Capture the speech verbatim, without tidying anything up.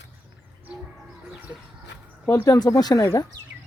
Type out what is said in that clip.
कोलत्यांचं machine आहे का?